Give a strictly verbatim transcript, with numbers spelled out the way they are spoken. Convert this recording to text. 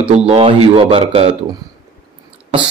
अल्लाहि व बरकातुहू.